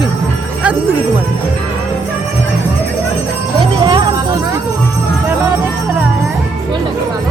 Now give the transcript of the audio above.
এত তুমি তোমার। এখন পোস্ট দিব, ক্যামেরা দেখছে না।